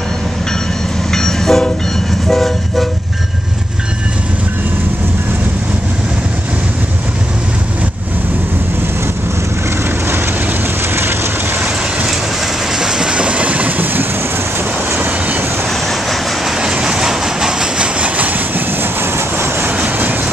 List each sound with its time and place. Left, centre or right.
1.1 s train: centre
2.2 s vehicle: centre
12.7 s train: centre; by 14.0 s right
15.0 s train: right
15.9 s vehicle: centre
16.5 s train: centre
17.9 s train: right
19.8 s vehicle: right